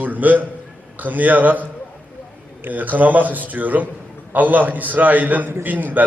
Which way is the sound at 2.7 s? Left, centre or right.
Right.